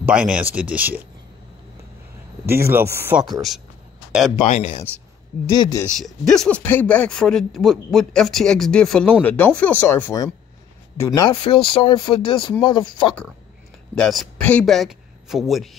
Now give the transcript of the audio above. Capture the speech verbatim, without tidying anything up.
Binance did this shit. These little fuckers at Binance did this shit. This was payback for the what, what F T X did for Luna. Don't feel sorry for him. Do not feel sorry for this motherfucker. That's payback for what